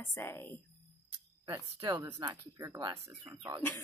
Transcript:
That still does not keep your glasses from fogging.